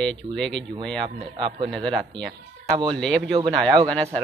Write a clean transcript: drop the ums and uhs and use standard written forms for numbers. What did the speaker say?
चूज़े के जुएँ आपको नज़र आती हैं। वो लेप जो बनाया होगा ना सर।